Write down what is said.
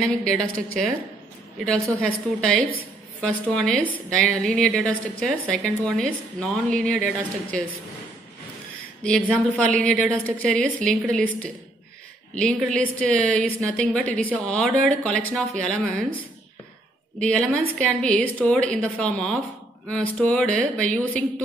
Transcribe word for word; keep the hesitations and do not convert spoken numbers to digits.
Dynamic data structure. It also has two types. First one is linear data structure, second one is non-linear data structures. The example for linear data structure is linked list. Linked list is nothing but it is an ordered collection of elements. The elements can be stored in the form of uh, stored by using two.